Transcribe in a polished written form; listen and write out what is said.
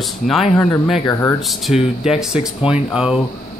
900 megahertz to DEC 6.0.